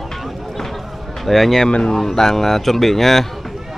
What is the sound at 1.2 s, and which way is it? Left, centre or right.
Speech, centre.